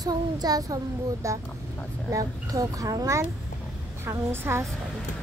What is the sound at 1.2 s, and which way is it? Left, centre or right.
A child's voice, right.